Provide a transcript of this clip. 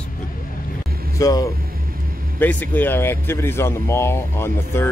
So basically our activities on the mall on the 3rd.